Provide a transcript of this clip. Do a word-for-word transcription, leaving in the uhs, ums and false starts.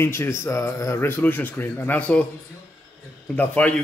Inches uh, uh, resolution screen, and also the far you.